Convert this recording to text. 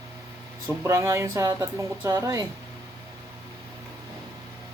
Sobra nga yun sa tatlong kutsara eh.